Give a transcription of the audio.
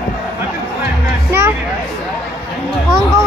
No. One go.